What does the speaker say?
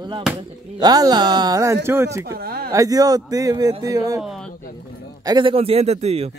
A la gran chuchica. Ay, Dios, tío, mire, tío. Hay que ser consciente, tío.